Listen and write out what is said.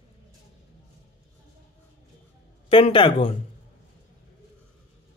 Pentagon.